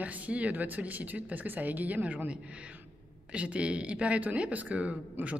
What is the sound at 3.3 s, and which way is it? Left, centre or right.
Speech, right.